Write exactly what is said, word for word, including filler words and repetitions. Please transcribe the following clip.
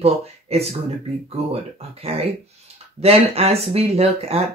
It's going to be good, okay? Then as we look at